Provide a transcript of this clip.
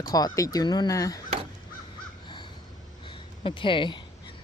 ขอติดอยู่นู่นนะ โอเค